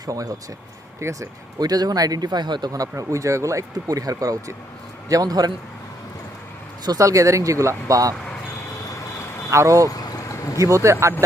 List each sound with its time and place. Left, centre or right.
0.0 s a man's voice: right
0.9 s speech: right
1.5 s speech: right
2.9 s a man's voice: right
7.0 s speech: right
9.5 s speech: right
9.9 s vehicle: left
10.6 s speech: right